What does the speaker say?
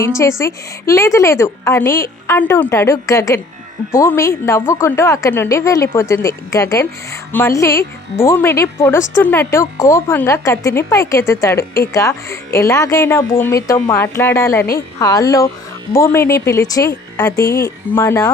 చేసి లేదు లేదు అని అంటూ ఉంటాడు గగన్. భూమి నవ్వుకుంటూ అక్కడి నుండి వెళ్ళిపోతుంది. గగన్ మళ్ళీ భూమిని పొడుస్తున్నట్టు కోపంగా కత్తిని పైకెత్తుతాడు. ఇక ఎలాగైనా భూమితో మాట్లాడాలని హాల్లో భూమిని పిలిచి, అది మన